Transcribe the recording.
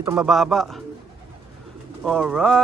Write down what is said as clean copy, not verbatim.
Ito mababa. Alright.